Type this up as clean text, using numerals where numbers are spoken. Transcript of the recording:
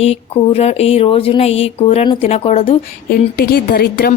ఈ రోజున ఈ కూరను తినకూడదు. ఇంటికి దరిద్రం.